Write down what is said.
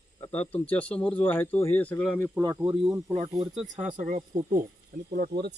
आता तुमच्या समोर जो आहे तो हे सगळं आम्ही प्लॉटवर येऊन प्लॉटवरच हा सगळा फोटो आणि प्लॉटवरच.